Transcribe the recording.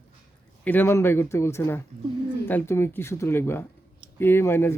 এটার মান বাই করতে বলছে না? তাহলে তুমি কি সূত্র লিখবা? এ মাইনাস।